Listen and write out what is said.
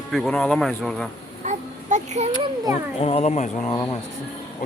Büyük, onu alamayız orada. Bakalım bir. Onu alamayız, onu alamayız kızım. O